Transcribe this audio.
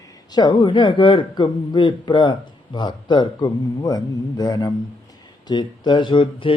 ശൗനകർക്കും വിപ്ര ഭക്തർക്കും വന്ദനം. ചിത്തശുദ്ധി.